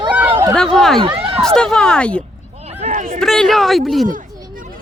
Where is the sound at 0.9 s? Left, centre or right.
Right.